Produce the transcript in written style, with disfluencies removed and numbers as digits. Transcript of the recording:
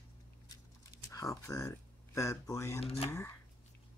Pop that bad boy in there.